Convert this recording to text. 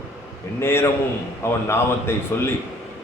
எந்நேரமும் அவன் நாமத்தை சொல்லி.